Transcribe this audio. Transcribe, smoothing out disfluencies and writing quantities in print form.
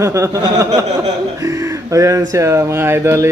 Ayan siya mga idol.